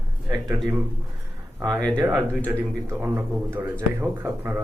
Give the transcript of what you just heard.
একটা ডিম এদের আর দুইটা ডিম কিন্তু অন্য কবুতরের। যাই হোক, আপনারা।